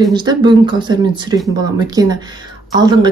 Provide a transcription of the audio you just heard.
Челленджді бүгін Кәусармен түсіретін боламын, өйткені алдыңғы.